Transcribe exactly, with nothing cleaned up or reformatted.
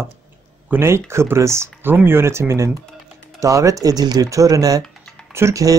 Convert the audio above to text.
Güney Kıbrıs Rum Yönetimi'nin davet edildiği törene Türk.